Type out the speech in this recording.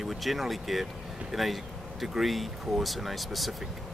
You would generally get in a degree course in a specific